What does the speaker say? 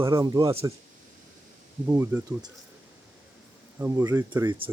Грам 20 буде тут, а може й 30.